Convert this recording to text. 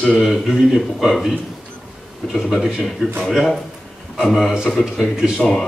Deviner pourquoi vie. Peut-être بعدك نحكي عليها. أما ça peut être une question.